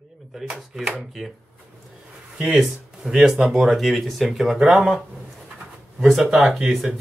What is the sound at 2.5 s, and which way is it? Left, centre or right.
Speech, centre.